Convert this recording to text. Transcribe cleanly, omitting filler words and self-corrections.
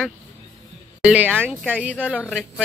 Le han caído los